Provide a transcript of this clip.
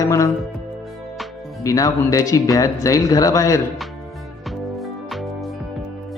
म्हण. बिना हुंड्याची भ्यात जाईल घराबाहेर.